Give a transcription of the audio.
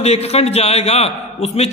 रेखाखंड जाएगा उसमें।